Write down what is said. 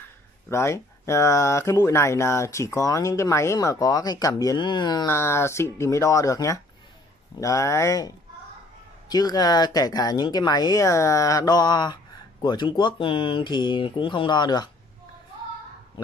Đấy, cái bụi này là chỉ có những cái máy mà có cái cảm biến xịn thì mới đo được nhá. Đấy. Chứ kể cả những cái máy đo của Trung Quốc thì cũng không đo được.